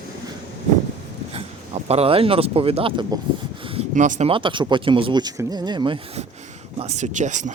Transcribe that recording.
А паралельно розповідати, бо у нас нема так, що потім озвучки. Ні, ні, у нас все чесно.